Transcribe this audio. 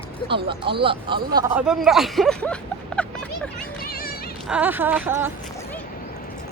അല്ല അല്ല അല്ല, അതെന്താ? ആഹാ.